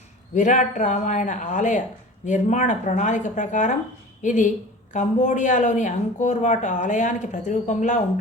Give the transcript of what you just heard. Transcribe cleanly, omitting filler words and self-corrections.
విరాట్ రామాయణ ఆలయ నిర్మాణ ప్రణాళిక ప్రకారం ఇది కంబోడియాలోని అంకోర్వాట్ ఆలయానికి ప్రతిరూపంలా ఉంటుంది.